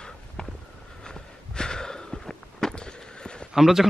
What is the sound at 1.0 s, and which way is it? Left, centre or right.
Walk, centre.